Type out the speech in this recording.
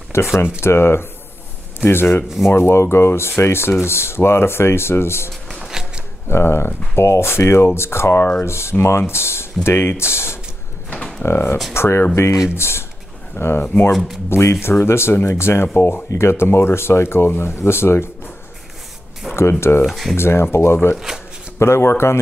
Different, these are more logos, faces, a lot of faces, ball fields, cars, months, dates, prayer beads, more bleed through. This is an example. You got the motorcycle, and this is a good example of it. But I work on